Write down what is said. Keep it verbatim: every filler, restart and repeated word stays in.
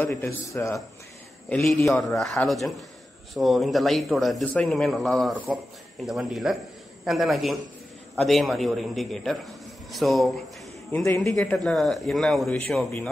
It is L E D or halogen. So இந்த லைட்டோட டிசைனுமே நல்லா தான் இருக்கும் இந்த வண்டியில். And then again அதே மாதிரி ஒரு இண்டிகேட்டர். ஸோ இந்த இண்டிகேட்டரில் என்ன ஒரு விஷயம் அப்படின்னா.